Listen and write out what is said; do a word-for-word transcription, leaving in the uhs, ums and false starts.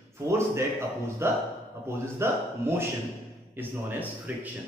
Force that oppose the opposes the motion is known as friction.